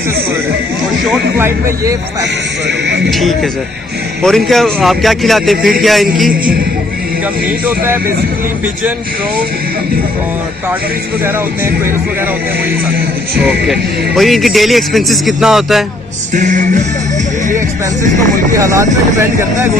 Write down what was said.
Bird है और short flight में ये फास्टेस्ट बर्ड होगा। ठीक है सर। और इनका आप क्या खिलाते हैं, फीड क्या है इनकी? इनका मीट होता है basically pigeon, crow और कार्ट्रिज वगैरह होते हैं, क्वेल्स वगैरह होते हैं, वही खाते हैं। ओके। और इनकी डेली एक्सपेंसेस कितना होता है? डेली एक्सपेंसेस तो मुल्की हालात पे डिपेंड करता है।